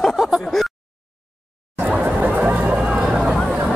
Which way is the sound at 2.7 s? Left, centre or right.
Centre.